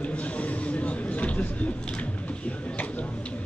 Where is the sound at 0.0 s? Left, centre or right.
Left.